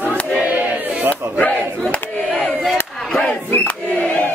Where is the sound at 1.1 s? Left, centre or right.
Left.